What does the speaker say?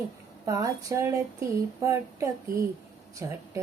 પાછળથી પટકી છટ.